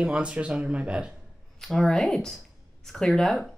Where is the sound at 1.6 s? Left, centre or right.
Centre.